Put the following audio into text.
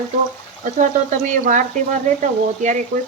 તો અથવા તો તમે વાર તહેવાર રહેતા હો ત્યારે કોઈ.